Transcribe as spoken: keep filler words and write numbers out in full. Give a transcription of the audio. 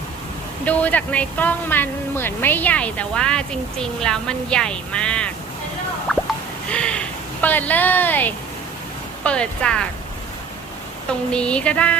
ดูจากในกล้องมันเหมือนไม่ใหญ่แต่ว่าจริงๆแล้วมันใหญ่มาก เปิดเลย เปิดจากตรงนี้ก็ได้